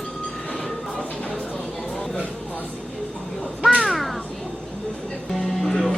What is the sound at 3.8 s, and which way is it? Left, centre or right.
Crow, centre.